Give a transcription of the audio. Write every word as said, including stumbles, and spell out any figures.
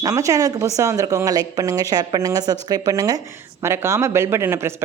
நம்ம சேனலுக்கு புதுசாக வந்திருக்கவங்க லைக் பண்ணுங்கள், ஷேர் பண்ணுங்கள், சப்ஸ்கிரைப் பண்ணுங்கள். மறக்காமல் பெல் பட்டனை ப்ரெஸ்.